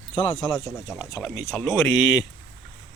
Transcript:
चला, चला, चला, चला, चला, मी चाललो घरी.